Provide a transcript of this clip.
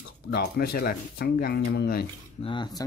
Đọt nó sẽ là sắn găng nha mọi người. Đó, sắn.